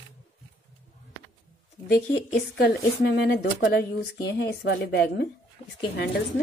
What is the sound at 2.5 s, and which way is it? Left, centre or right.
Speech, left.